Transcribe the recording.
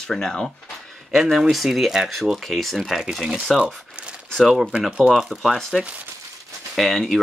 For now. And then we see the actual case and packaging itself. So we're going to pull off the plastic, and you